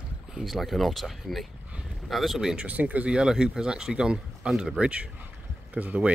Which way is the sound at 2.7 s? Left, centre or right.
Right.